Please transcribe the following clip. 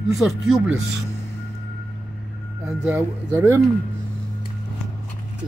These are tubeless, and the rim.